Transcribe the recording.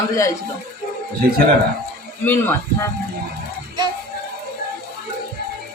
চাইছিল। সেই ছেলেরা? মৃন্ময়, হ্যাঁ।